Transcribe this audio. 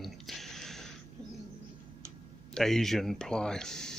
Asian ply.